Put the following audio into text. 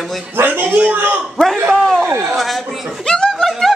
Rainbow Warrior! Rainbow! You look like that.